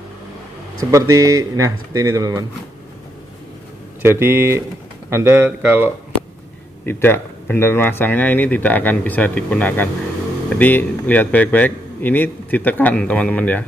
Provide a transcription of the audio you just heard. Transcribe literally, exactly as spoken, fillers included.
Seperti, nah seperti ini teman-teman. Jadi Anda kalau tidak benar masangnya ini tidak akan bisa digunakan. Jadi lihat baik-baik, ini ditekan teman-teman ya.